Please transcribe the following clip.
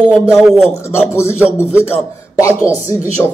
Work that work, that position go vacant. Pastor see vision.